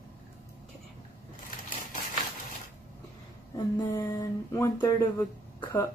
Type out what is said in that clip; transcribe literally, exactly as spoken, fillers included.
Okay. And then one third of a cup.